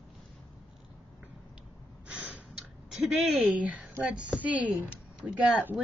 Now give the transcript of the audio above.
Today, let's see, we got